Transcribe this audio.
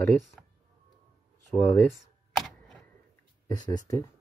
Suaves es este.